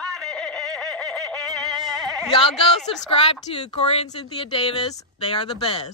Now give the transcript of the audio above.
Y'all go subscribe to Corey and Cynthia Davis. They are the best.